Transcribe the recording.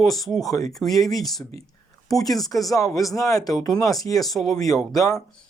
Слухають, уявіть собі. Путін сказав: ви знаєте, от у нас є Соловйов, да?